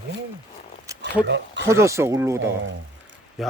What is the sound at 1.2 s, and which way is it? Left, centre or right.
Speech, right.